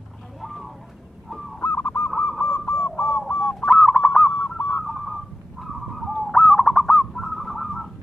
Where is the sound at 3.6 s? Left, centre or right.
Centre.